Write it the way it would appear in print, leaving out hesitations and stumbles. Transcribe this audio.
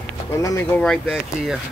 But let me go right back here.